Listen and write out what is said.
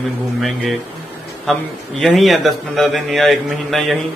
में घूमेंगे। हम यहीं है 10-15 दिन या एक महीना यहीं।